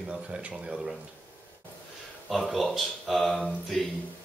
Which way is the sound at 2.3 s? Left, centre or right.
Centre.